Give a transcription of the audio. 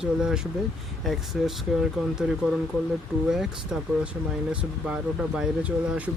চলে আসবে, এক্স স্কোয়ারকে অন্তরীকরণ করলে 2x, তারপর হচ্ছে মাইনাস 12টা বাইরে চলে আসবে।